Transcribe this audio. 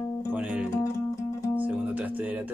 Con el segundo traste de la